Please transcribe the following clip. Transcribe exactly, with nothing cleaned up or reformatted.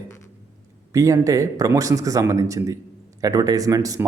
P అంటే ప్రమోషన్స్కి సంబంధించింది, advertisements.